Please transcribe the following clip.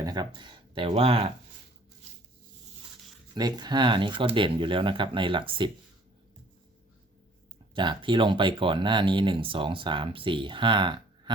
นะครับ แต่ว่า เลข 5 นี้ก็เด่นอยู่แล้วนะครับในหลัก 10 จากที่ลงไปก่อนหน้านี้ 1 2 3 4 5